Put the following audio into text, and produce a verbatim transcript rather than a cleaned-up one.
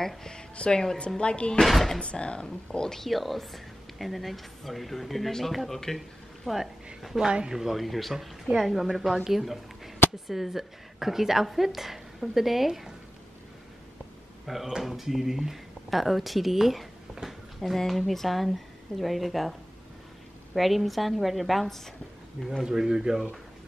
Just wearing it with some leggings and some gold heels. And then I just Oh, you're doing it yourself? Makeup. Okay. What? Why? You're vlogging yourself? Yeah, you want me to vlog you? No. This is Cookie's outfit of the day. Uh, O O T D. Uh, O T D. And then Mizan is ready to go. Ready, Mizan? You ready to bounce? Mizan's ready to go.